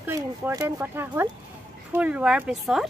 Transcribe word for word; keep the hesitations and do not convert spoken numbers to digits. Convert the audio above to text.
Important কথা হ'ল, ফুল ৰোৱাৰ পিছত।